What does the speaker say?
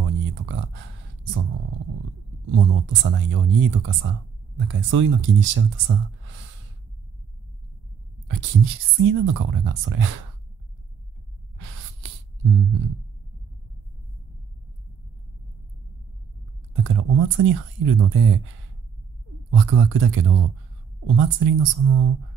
うにとか、その、物落とさないようにとかさ、なんかそういうの気にしちゃうとさ、気にしすぎなのか、俺が、それ。うん。だからお祭り入るのでワクワクだけど、お祭りのその、